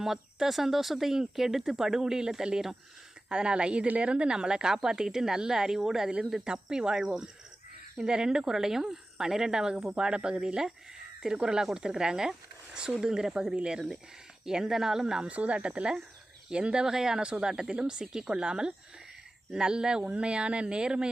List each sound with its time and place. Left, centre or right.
0.0 s speech: centre
9.7 s speech: right
15.3 s speech: right